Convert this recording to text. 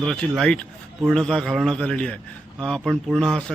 Light पूर्णतः घालवण्यात आलेली आहे. आपण पूर्ण हा.